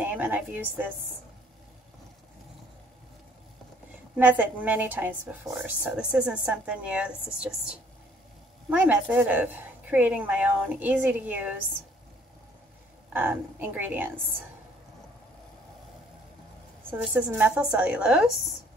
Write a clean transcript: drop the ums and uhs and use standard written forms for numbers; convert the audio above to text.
And I've used this method many times before, so this isn't something new. This is just my method of creating my own easy to use ingredients. So this is methylcellulose.